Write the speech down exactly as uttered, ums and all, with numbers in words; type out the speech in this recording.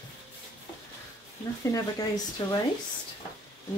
Nothing ever goes to waste. And